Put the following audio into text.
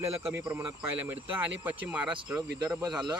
आपल्याला कमी प्रमाणात पाहायला मिळतं आणि पश्चिम महाराष्ट्र, विदर्भ झालं.